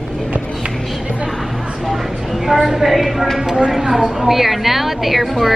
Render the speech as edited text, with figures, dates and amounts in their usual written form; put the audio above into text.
We are now at the airport.